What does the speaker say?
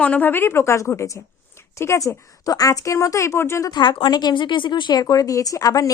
মনোভাবেরই প্রকাশ ঘটেছে। ঠিক আছে, তো আজকের মতো এই পর্যন্ত থাক। অনেক MCQ SCQ share করে দিয়েছি। আবার।